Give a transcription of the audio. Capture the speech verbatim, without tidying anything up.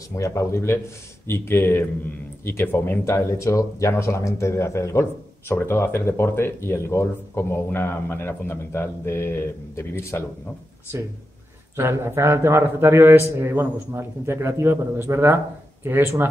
Muy aplaudible y que, y que fomenta el hecho ya no solamente de hacer el golf, sobre todo hacer deporte y el golf como una manera fundamental de, de vivir salud, ¿no? Sí. O sea, al final el tema recetario es, eh, bueno, pues una licencia creativa, pero es verdad que es una